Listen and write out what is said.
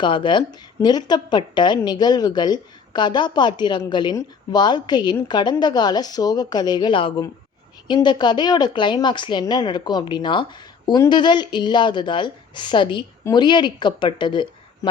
நிறுத்தப்பட்ட நிகழ்வுகள் கதாபாத்திரங்களின் வாழ்க்கையின் கடந்தகால சோகக் கதைகள் ஆகும். இந்த கதையோட கிளைமாக்ஸில் என்ன நடக்கும் அப்படின்னா, உந்துதல் இல்லாததால் சதி முறியடிக்கப்பட்டது.